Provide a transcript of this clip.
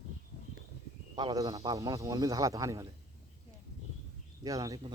পালা দেয় না, পাল মনে হয় মিল হালাতে হানি মাঝে। দেওয়া ঠিক মতো।